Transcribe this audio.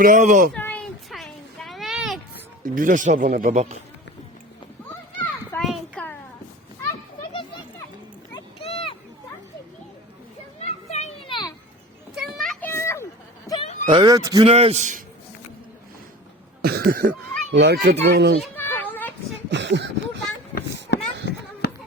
Bravo. Güneş abone be bak. Ay, sakın sakın. Sakın. Tırnak sen yine. Tırnak. Evet Güneş. Like atma. Buradan hemen.